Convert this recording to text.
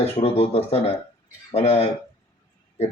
सुरुवात होत असताना मला.